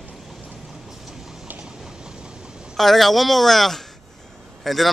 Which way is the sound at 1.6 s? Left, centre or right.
Centre.